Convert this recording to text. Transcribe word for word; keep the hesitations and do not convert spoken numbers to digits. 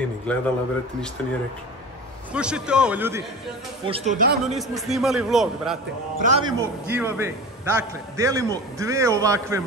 Gledala, brate, ništa nije rekla. Slušajte ovo, ljudi, pošto odavno nismo snimali vlog, brate, pravimo giveaway. Dakle, delimo dve ovakve.